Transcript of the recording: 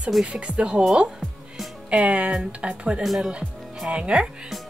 So we fixed the hole and I put a little hanger.